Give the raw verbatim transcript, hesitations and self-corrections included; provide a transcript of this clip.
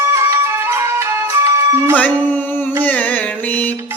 മഞ്ഞണി.